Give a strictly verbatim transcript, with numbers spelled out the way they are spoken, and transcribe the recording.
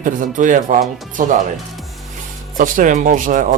Prezentuję Wam, co dalej. Zaczniemy może od